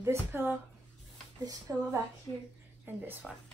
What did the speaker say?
This pillow, this pillow back here, and this one.